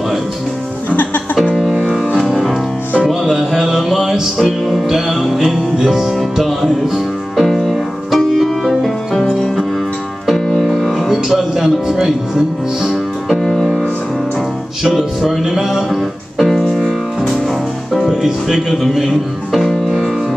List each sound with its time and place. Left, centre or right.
0.8 s music: left
1.6 s music: centre
10.6 s speech: centre
13.3 s music: centre
14.8 s music: centre
18.1 s speech: centre
18.7 s speech: centre